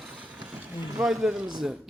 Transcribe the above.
Raylarımızı.